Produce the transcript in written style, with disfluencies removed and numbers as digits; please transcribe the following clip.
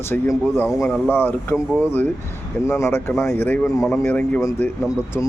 செய்யும்போது அவங்க நல்லா இருக்கும்போது என்ன நடக்குன்னா, இறைவன் மனம் இறங்கி வந்து நம்ம.